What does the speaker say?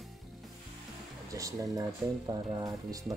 Adjust lang natin para at least.